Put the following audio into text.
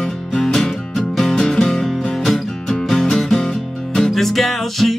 This gal, she